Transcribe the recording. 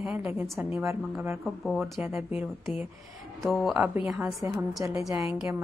हैं, लेकिन शनिवार मंगलवार को बहुत ज़्यादा भीड़ होती है। तो अब यहाँ से हम चले जाएंगे।